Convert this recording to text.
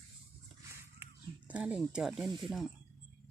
ซาเล้งจอดเด่นพี่น้อง